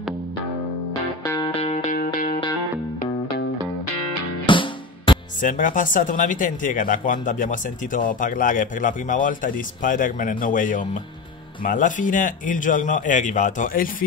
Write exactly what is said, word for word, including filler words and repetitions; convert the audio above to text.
Sembra passata una vita intera da quando abbiamo sentito parlare per la prima volta di Spider-Man No Way Home, ma alla fine il giorno è arrivato e il film